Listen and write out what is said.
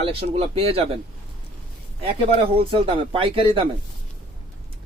কালেকশনগুলো পেয়ে যাবেন একেবারে হোলসেল দামে, পাইকারি দামে।